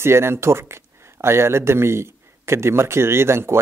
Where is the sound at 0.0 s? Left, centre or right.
Right.